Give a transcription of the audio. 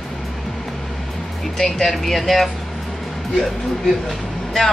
You think that'll be enough? Yeah, it'll be enough. Now.